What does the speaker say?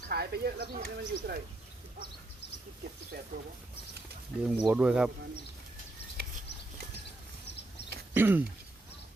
ขายไปเยอะแล้วพี่นี่มันอยู่เท่าไหร่17 18ตัวปะ เลี้ยงวัวด้วยครับ ประมาณนี้